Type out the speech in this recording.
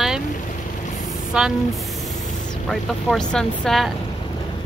Sun's right before sunset.